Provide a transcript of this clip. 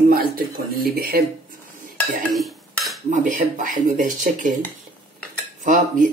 ما قلت لكم اللي بيحب يعني ما بيحبها حلوة بهالشكل.